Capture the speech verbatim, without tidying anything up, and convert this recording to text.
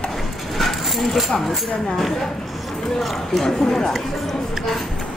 저는 저거 안 먹지라나. 계속 먹어라.